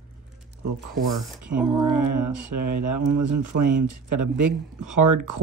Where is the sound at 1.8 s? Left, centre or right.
Right.